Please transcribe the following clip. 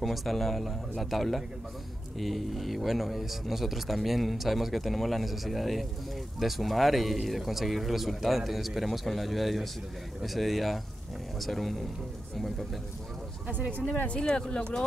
Cómo está la tabla y bueno, nosotros también sabemos que tenemos la necesidad de sumar y de conseguir resultados, entonces esperemos con la ayuda de Dios ese día hacer un buen papel. La selección de Brasil logró.